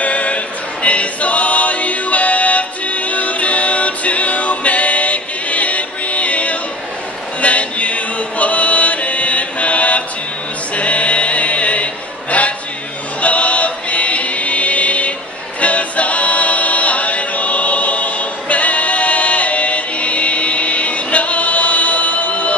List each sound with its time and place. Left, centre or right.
0.0 s a sound: left
0.8 s music: left
7.4 s chant: left
10.7 s a sound: left
13.2 s choir: left
15.6 s music: left